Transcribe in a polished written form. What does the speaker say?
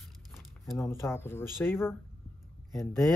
and on the top of the receiver. And then